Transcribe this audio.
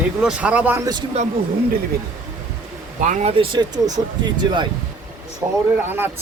এগুলো সারা বাংলাদেশ কিন্তু আপু হোম ডেলিভারি, বাংলাদেশের 64 জেলায় শহরের আনাচ।